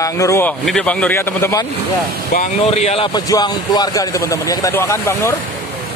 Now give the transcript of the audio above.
Bang Nur, wo. Ini dia Bang Nur ya teman-teman. Ya. Bang Nur ialah pejuang keluarga nih teman-teman. Ya, kita doakan Bang Nur.